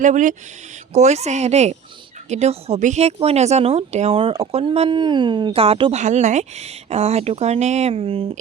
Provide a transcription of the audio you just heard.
বুলি কৈছেহে দেই, কিন্তু সবিশেষ মই নাজানো। তেওঁৰ অকণমান গাটো ভাল নাই, সেইটো কাৰণে।